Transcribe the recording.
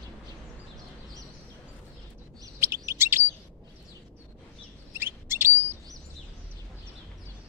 (no speech)